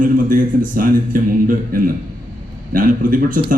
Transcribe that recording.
അദ്ദേഹത്തിന്റെ സാന്നിധ്യമുണ്ട് എന്ന്. ഞാൻ പ്രതിപക്ഷ.